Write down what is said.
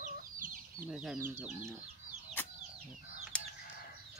ບໍ່ໄດ້ໃສ່ນ້ຳມັນສົ້ມມັນເນາະ.